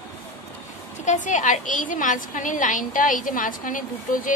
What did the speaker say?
ঠিক আছে? আর এই যে মাঝখানের লাইনটা, এই যে মাঝখানে দুটো যে